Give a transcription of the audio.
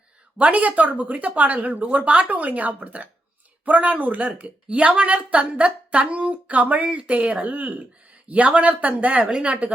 வணிக தொடர்பு குறித்த பாடல்கள் உண்டு. ஒரு பாட்டு உங்களுக்கு ஞாபகப்படுத்துறேன், புறநானூர்ல இருக்கு. யவனர் தந்த தன் கமழ் தேரல். யவனர் தந்த, வெளிநாட்டு.